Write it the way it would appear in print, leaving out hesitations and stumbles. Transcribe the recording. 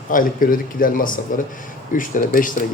Aylık periyodik gider masrafları 3 lira 5 lira.